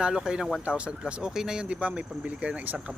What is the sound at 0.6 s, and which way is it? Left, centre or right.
Speech, right.